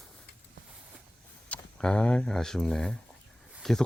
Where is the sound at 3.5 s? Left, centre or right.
Centre.